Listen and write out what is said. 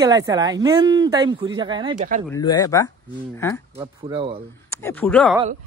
গেলাই চালা ইমান টাইম ঘূৰি থকা নাই, বেকাৰ ঘূৰিলো এবাৰ। হা? অলপ ফুৰা হ'ল। এই ফুৰা হ'ল।